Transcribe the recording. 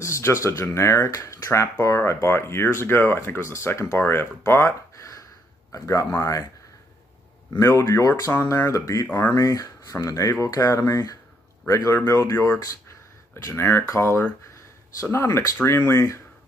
This is just a generic trap bar I bought years ago. I think it was the second bar I ever bought. I've got my milled Yorks on there, the Beat Army from the Naval Academy, regular milled Yorks, a generic collar. So not an extremely